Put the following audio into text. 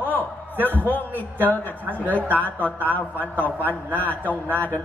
เสือโคร่งนี่เจอกับฉันเลยตาต่อตาฟันต่อฟันหน้าจ้องหน้ากัน